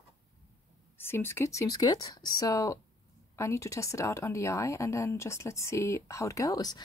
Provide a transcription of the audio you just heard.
Seems good, seems good. So I need to test it out on the eye and then just let's see how it goes.